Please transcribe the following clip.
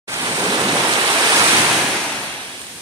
(no speech)